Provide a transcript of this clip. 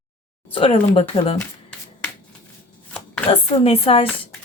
Soralım bakalım. Nasıl mesaj?